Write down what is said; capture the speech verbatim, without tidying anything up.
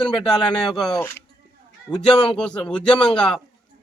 పెట్టాలనే ఒక ఉద్యమం కోసం ఉద్యమంగా.